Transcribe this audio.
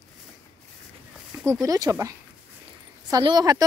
Cucurucho, va. Saludos a todos.